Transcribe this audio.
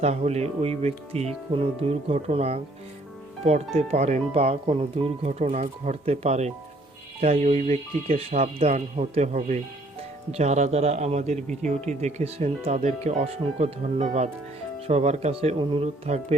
তাহলে ওই ব্যক্তি কোনো দুর্ঘটনা পড়তে পারেন বা কোনো দুর্ঘটনা ঘটতে পারে। তাই ওই ব্যক্তিকে সাবধান হতে হবে। যারা যারা আমাদের ভিডিওটি দেখেছেন তাদেরকে অসংখ্য ধন্যবাদ। সবার কাছে অনুরোধ থাকবে।